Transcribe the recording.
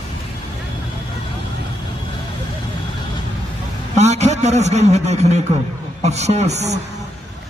आंखें तरस गई है देखने को, अफसोस।